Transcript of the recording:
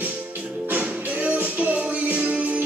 I fell for you.